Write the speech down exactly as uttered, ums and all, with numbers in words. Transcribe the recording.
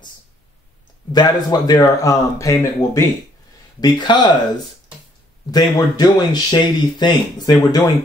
That is what their um, payment will be, because they were doing shady things. They were doing